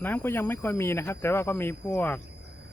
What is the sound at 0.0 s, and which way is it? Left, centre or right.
Speech, centre.